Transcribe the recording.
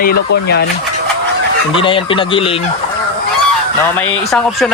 Yellow corn yan. Hindi na yan pinagiling. No, may isang option.